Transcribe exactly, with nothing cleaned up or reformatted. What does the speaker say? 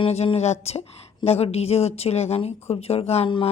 জন্য যাচ্ছে। দেখো ডিজে হচ্ছিলো এখানে, খুব জোর গান।